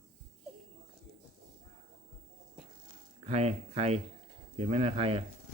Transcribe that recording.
ใคร ใคร เห็นไหมนะใครอ่ะ